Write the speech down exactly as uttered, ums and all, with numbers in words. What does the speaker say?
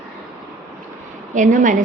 എന്ന്.